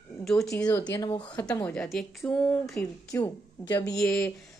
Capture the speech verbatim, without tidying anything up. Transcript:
जो चीज़ होती है ना, वो ख़त्म हो जाती है। क्यों फिर क्यों जब ये।